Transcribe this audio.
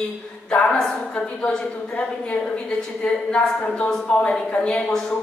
I danas, kad vi dođete u Trebinje, vidjet ćete naspram tom spomenika Njegošu.